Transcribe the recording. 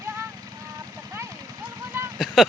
आपलं काय गोलगोला.